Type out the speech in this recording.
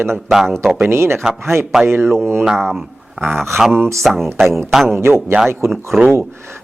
ต่างๆ ต่อไปนี้นะครับให้ไปลงนาม คำสั่งแต่งตั้งโยกย้ายคุณครู